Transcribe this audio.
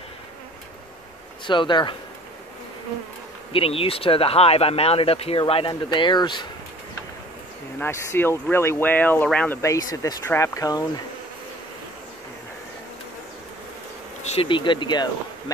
So they're getting used to the hive I mounted up here right under theirs. And I sealed really well around the base of this trap cone. Should be good to go.